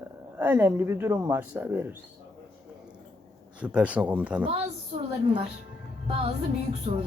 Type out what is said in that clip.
Önemli bir durum varsa veririz. Süpersin komutanım. Bazı sorularım var. Bazı büyük sorular.